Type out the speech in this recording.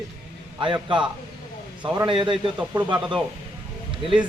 ఆ యొక్క సవరణ ఏదైతే తప్పుడు పడ్డదో రిలీజ్.